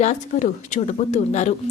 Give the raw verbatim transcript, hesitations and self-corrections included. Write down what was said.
రాశివారు చూడబోతూ ఉన్నారు.